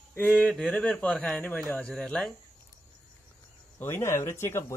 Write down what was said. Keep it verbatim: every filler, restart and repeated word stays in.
ए, धेरै बेर पर्खाएँ नि मैले हजुरहरूलाई। होइन, हाम्रो चेकअप।